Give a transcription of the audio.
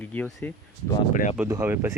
ગયો છે. તો આપણે આ બધું હવે પછી.